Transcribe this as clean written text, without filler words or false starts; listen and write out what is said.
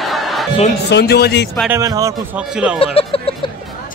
সঞ্জু মাঝি Spiderman হওয়ার খুব শখ ছিল আমার।